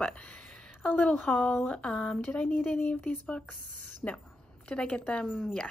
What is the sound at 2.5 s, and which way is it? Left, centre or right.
Speech, left.